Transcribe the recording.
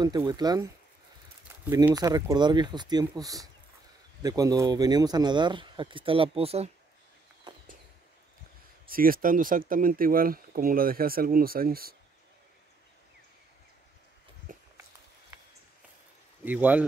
En Tehuetlán venimos a recordar viejos tiempos de cuando veníamos a nadar. Aquí está la poza. Sigue estando exactamente igual como la dejé hace algunos años. Igual.